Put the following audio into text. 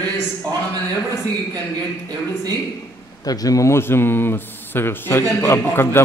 Dress, ornament, everything you can get, everything. Также мы можем совершать, когда